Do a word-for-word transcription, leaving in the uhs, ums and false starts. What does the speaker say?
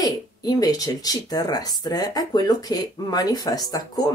E invece il chi terrestre è quello che manifesta come